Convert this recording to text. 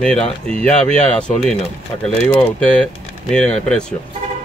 Mira, y ya había gasolina. Para que le digo a ustedes, miren el precio.